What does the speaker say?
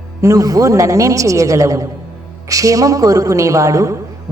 నువ్వు నన్నేం చెయ్యగలవు? క్షేమం కోరుకునేవాడు.